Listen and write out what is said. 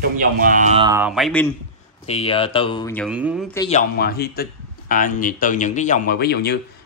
Trong dòng máy pin thì từ những cái dòng mà từ những cái dòng mà ví dụ như.